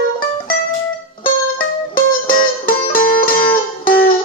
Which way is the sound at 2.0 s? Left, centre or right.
Left.